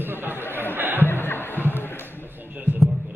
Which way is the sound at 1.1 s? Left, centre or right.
Left.